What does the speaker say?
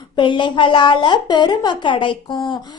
பிள்ளைகளால பெருமை கிடைக்கும்.